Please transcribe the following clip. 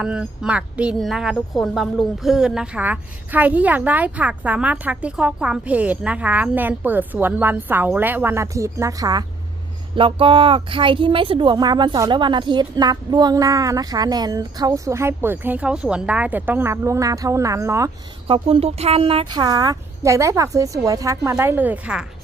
หมักดินนะคะ ทุกคนบำรุงพืชนะคะ ใครที่อยากได้ผักสามารถทักที่ข้อความเพจนะคะ แนนเปิดสวนวันเสาร์และวันอาทิตย์นะคะ แล้วก็ใครที่ไม่สะดวกมาวันเสาร์และวันอาทิตย์นัดล่วงหน้านะคะ แนนเข้าสู่ให้เปิดให้เข้าสวนได้ แต่ต้องนัดล่วงหน้าเท่านั้นเนาะขอบคุณทุกท่านนะคะ อยากได้ผักสวยๆทักมาได้เลยค่ะ